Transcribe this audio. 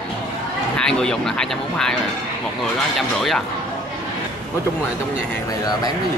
Hai người dùng là 242 rồi, một người có 150 à. Nói chung là trong nhà hàng này là bán cái gì.